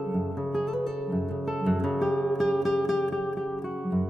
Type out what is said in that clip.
(no speech)